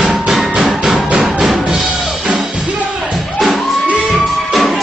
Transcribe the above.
(no speech)